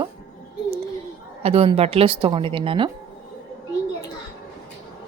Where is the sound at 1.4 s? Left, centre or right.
Right.